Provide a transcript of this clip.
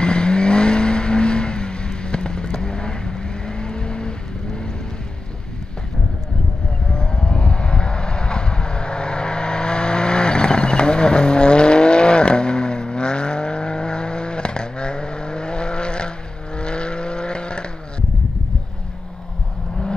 (no speech)